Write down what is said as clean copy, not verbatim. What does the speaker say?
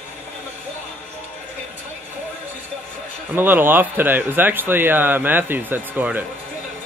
I'm a little off today. It was actually Matthews that scored it.